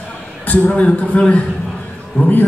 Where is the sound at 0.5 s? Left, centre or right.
Left.